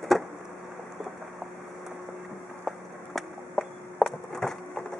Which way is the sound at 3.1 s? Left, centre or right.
Centre.